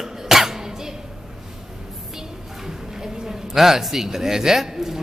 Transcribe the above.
Najib sing every morning. Ha, sing tak ada S ya.